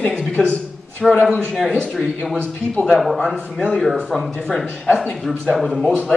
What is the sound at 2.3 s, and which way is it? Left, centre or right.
Speech, left.